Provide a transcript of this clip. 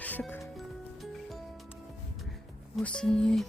Осінньої.